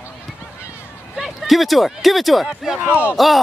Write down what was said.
Give it to her. Give it to her. Oh.